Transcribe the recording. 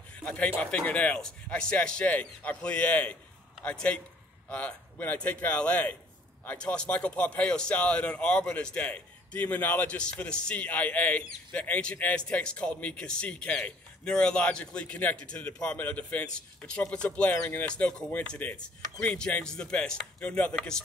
I paint my fingernails. I sashay. I plie. I take, when I take ballet. I toss Michael Pompeo salad on Arbiter's Day. Demonologist for the CIA. The ancient Aztecs called me Cacique. Neurologically connected to the Department of Defense. The trumpets are blaring and that's no coincidence. Queen James is the best. No nothing can.